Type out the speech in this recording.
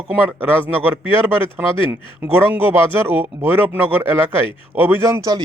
মহকুমার রাজনগর পিয়ারবাড়ি থানাধীন গৌরাঙ্গ বাজার ও ভৈরবনগর এলাকায় অভিযান চালিয়ে।